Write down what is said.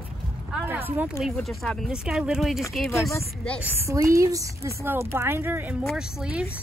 Guys, you won't believe what just happened. This guy literally just gave us sleeves, this little binder, and more sleeves.